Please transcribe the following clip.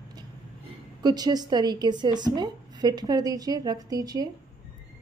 कुछ इस तरीके से इसमें फिट कर दीजिए, रख दीजिए।